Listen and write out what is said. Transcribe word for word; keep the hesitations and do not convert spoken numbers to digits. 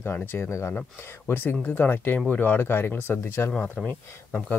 കാണിച്ചു തരുന്നത്. കാരണം ഒരു സിങ്ക് കണക്ട് ചെയ്യുമ്പോൾ ഒരുപാട് കാര്യങ്ങൾ ശ്രദ്ധിച്ചാൽ മാത്രമേ നമുക്ക്.